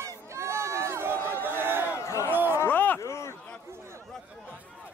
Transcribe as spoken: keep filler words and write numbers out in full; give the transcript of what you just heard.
Rock!